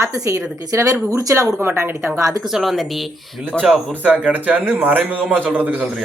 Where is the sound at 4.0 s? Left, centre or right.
Centre.